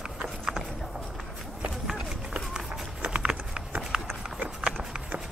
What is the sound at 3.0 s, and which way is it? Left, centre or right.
Clip-clop, right.